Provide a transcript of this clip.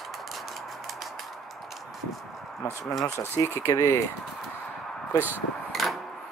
Más o menos así, que quede pues.